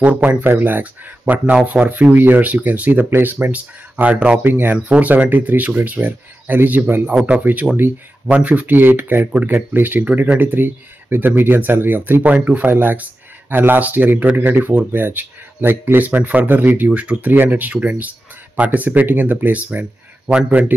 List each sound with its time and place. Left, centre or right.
0.0 s speech: centre